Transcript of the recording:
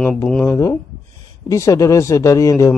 Bunga-bunga tu. Jadi saudara-saudari yang.